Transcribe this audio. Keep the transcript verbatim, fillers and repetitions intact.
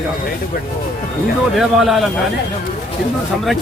హిందూ దేవాలయాలను కానీ హిందూ సంరక్షణ.